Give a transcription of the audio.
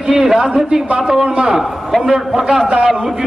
राजनीतिक वातावरणमा कमरेड प्रकाश दाहाल।